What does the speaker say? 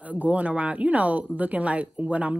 going around, you know, looking like what I'm